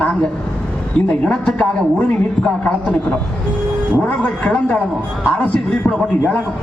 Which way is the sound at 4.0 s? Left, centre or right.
Centre.